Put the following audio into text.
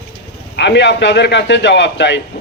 আমি আপনাদের কাছে জবাব চাই।